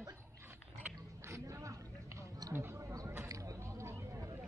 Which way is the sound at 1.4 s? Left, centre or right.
Right.